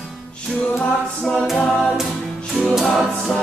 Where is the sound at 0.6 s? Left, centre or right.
Centre.